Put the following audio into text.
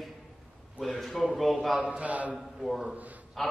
Whether it's Cobra Gold, Balikatan, or